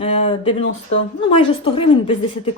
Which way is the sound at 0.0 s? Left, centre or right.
Centre.